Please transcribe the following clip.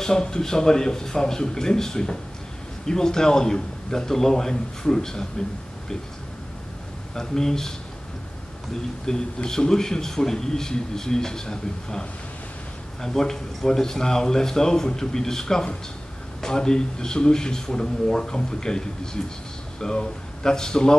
To somebody of the pharmaceutical industry, he will tell you that the low-hanging fruits have been picked. That means the solutions for the easy diseases have been found. And what is now left over to be discovered are the solutions for the more complicated diseases. So that's the low.